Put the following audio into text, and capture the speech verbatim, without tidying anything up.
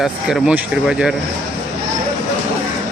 আজকের মহিষের বাজার।